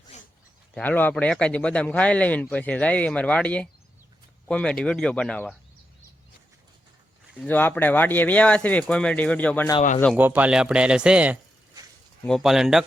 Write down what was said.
હાલો, આપણે એકાદી બદામ ખાઈ લેવી ને પછી જાવી અમારે વાડીએ કોમેડી વિડીયો બનાવવા. જો આપણે વાડીએ વ્યાવા છે કોમેડી વિડીયો બનાવવા. જો ગોપાલે આપણે હારે છે, ગોપાલને ડક.